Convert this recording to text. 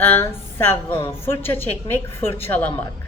Un savon. Fırça çekmek, fırçalamak.